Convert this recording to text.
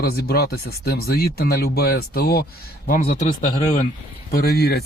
Розібратися з тим, заїдьте на любе СТО, вам за 300 гривень перевірять.